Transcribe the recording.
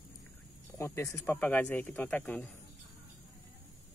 Por conta desses papagaios aí que estão atacando.